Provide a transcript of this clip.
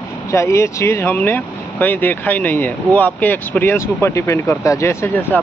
चाहे ये चीज़ हमने कहीं देखा ही नहीं है। वो आपके एक्सपीरियंस के ऊपर डिपेंड करता है। जैसे जैसे।